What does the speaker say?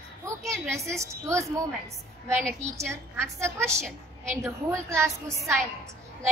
Who can resist those moments when a teacher asks a question and the whole class goes silent,